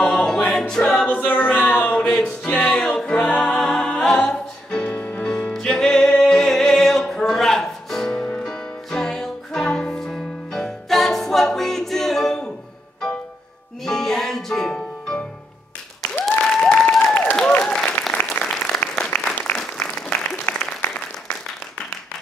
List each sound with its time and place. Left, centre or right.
0.0 s choir: centre
1.0 s a sound: left
2.4 s music: centre
3.5 s a capella: centre
3.8 s music: centre
13.8 s music: centre
16.3 s applause: centre
17.0 s applause: left
18.4 s applause: centre
19.1 s applause: left